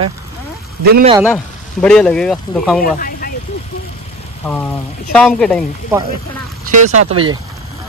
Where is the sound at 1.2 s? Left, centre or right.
Centre.